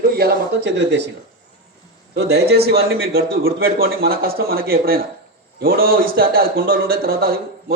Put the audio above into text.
ఇలా మొత్తం చేతులెత్తేసిండు. సో దయచేసి ఇవన్నీ మీరు గుర్తుపెట్టుకోండి. మన కష్టం మనకి ఎప్పుడైనా ఎవడో ఇస్తే అంటే అది కొన్ని రోజులు ఉండే తర్వాత అది.